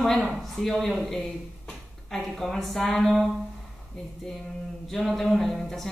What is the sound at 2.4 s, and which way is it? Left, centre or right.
Speech, centre.